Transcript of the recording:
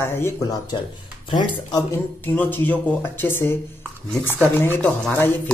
है ये गुलाब जल। फ्रेंड्स, अब इन तीनों चीज़ों को अच्छे से मिक्स कर लेंगे तो हमारा ये।